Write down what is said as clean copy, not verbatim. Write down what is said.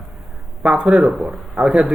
পাথরের ওপর। আর এখানে।